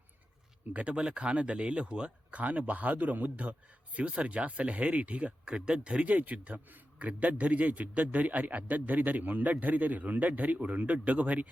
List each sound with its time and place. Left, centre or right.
0.7 s speech: right
0.9 s speech: centre